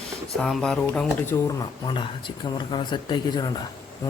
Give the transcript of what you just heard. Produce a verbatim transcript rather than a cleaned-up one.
സാമ്പാർ കൂട്ടാൻ കൂട്ടി ചോറിനാ വേണ്ട. ചിക്കൻ വറുക്കാൻ സെറ്റാക്കി വെച്ചിട്ടുണ്ടാ.